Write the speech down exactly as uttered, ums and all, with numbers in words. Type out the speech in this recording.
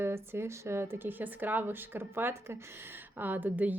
Ці ж таких яскравих шкарпетки додає.